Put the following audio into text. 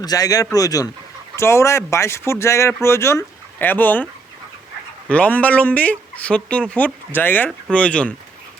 জায়গার প্রয়োজন, চওড়ায় 22 ফুট জায়গার প্রয়োজন এবং লম্বালম্বি 70 ফুট জায়গার প্রয়োজন।